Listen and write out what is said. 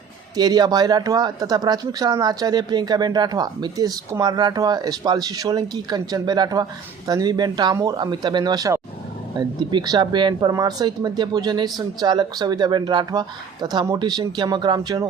તેરિયાભાઈ રાઠવા તથા પ્રાથમિક શાળાના આચાર્ય પ્રિયંકાબેન રાઠવા, મિતેશ કુમાર રાઠવા, યશપાલસિંહ સોલંકી, કંચનબેન રાઠવા, તન્વીબેન ટામોર, અમિતાબેન વસાવા, દીપિક્ષાબેન પરમાર સહિત મધ્ય ભોજન સંચાલક સવિતાબેન રાઠવા તથા મોટી સંખ્યામાં ગ્રામજનો.